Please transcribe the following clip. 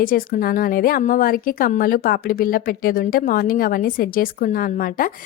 చేసుకున్నాను అనేది. అమ్మవారికి కమ్మలు, పాపిడి బిళ్ళ పెట్టేది ఉంటే మార్నింగ్ అవన్నీ సెట్ చేసుకున్నాను అనమాట.